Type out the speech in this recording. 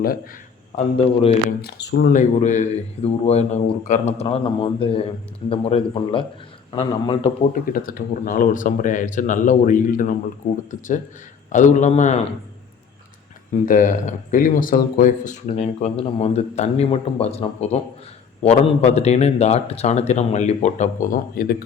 அந்த ஒரு சூழ்நிலை ஒரு இது உருவான ஒரு காரணத்தினால நம்ம வந்து இந்த முறை இது பண்ணல. ஆனால் நம்மள்ட்ட போட்டு கிட்டத்தட்ட ஒரு 4 வருஷம் வரை ஆயிடுச்சு. நல்ல ஒரு ஈல்டு நம்மளுக்கு கொடுத்துச்சு. அதுவும் இல்லாமல் இந்த வேலி மசால் கோஎஃப்எஸ் 29க்கு வந்து நம்ம வந்து தண்ணி மட்டும் பாய்ச்சினா போதும். உரம்னு பார்த்துட்டிங்கன்னா இந்த ஆட்டு சாணத்தை நம்ம அள்ளி போட்டால் போதும். இதுக்கு.